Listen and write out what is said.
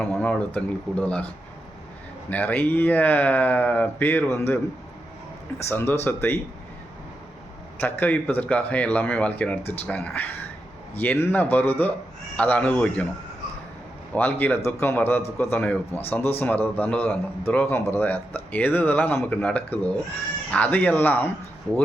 மன அழுத்தங்கள் கூடுதலாகும். நிறைய பேர் வந்து சந்தோஷத்தை தக்க வைப்பதற்காக எல்லாமே வாழ்க்கை நடத்திட்டுருக்காங்க. என்ன வருதோ அதை அனுபவிக்கணும். வாழ்க்கையில் துக்கம் வருதா துக்கத்தை அனுபவிப்போம், சந்தோஷம் வருதா சந்தோஷம், துரோகம் வருதா எது எதெல்லாம் நமக்கு நடக்குதோ அதையெல்லாம்.